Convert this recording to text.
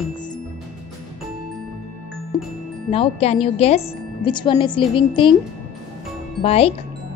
Now can you guess which one is living thing? Bike?